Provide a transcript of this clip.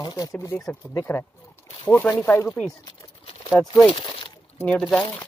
तो ऐसे भी देख सकते हो, दिख रहा है। 425 rupees, that's great. New design.